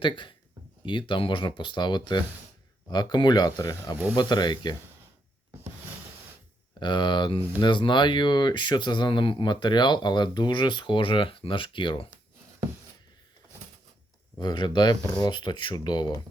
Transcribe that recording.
І там можна поставити акумулятори або батарейки. Не знаю, що це за матеріал, але дуже схоже на шкіру. Виглядає просто чудово.